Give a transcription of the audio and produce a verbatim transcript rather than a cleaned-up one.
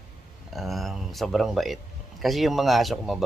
Um, sobrang bait. Kasi yung mga aso ko.